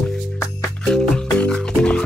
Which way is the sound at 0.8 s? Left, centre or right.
Centre.